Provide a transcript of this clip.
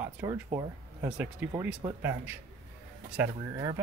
Storage 4, a 60-40 split bench, set of rear air.